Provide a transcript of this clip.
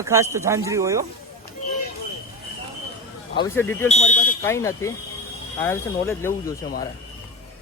ખાસ તો ઝાંઝરી હોય હો. આ વિશે ડિટેલ્સ મારી પાસે કંઈ નથી. આના વિશે નોલેજ લેવું જોશે મારે.